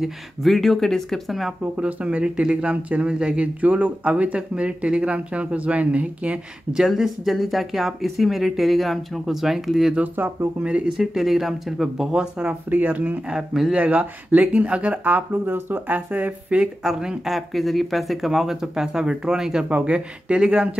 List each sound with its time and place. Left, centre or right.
0.0 s speech: centre
1.6 s speech: right
3.6 s speech: right
6.7 s speech: centre
9.9 s speech: right
10.6 s speech: right; by 12.1 s centre
12.1 s speech: centre
12.6 s speech: right
13.3 s speech: centre
13.7 s speech: right
15.4 s speech: right
16.1 s speech: right
16.8 s speech: centre
19.7 s speech: right